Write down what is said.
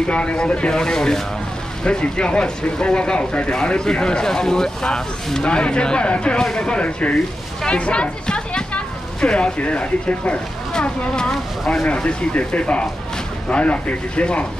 间呢，我阁听呢，你这是正我1000块，我较有才调，按呢这喝下去会阿斯。来1000块来，最后一个客人鳕鱼，虾子，小姐要虾子。最后一个来1000块。啊，那这四块800，来六块1000哦。